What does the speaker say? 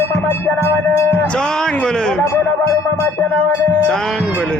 मामाच्या नावानं. चांग भलं. बोला बोला बाळू मामाच्या नावानं. चांग भलं.